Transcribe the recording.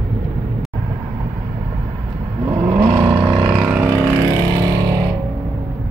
(no speech)